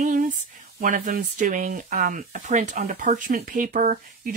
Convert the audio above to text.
One of them's doing a print onto parchment paper.